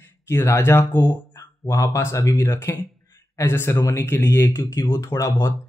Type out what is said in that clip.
कि राजा को वहाँ पास अभी भी रखें as a ceremony के लिए, क्योंकि वो थोड़ा बहुत।